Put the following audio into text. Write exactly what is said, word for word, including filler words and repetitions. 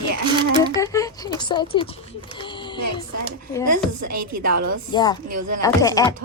Yeah. Excited. Very excited. Yeah. This is eighty dollars. Yeah. New Zealand. This is Okay, add.